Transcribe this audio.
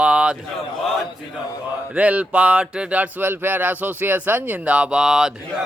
Railpar traders welfare association জিন্দাবাদ।